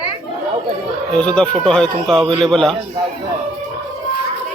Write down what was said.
हे सुद्धा फोटो आहे तुमका अवेलेबल हा.